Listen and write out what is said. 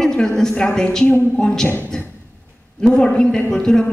În strategie un concept. Nu vorbim de cultură.